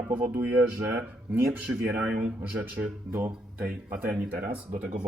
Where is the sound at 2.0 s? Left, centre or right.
Right.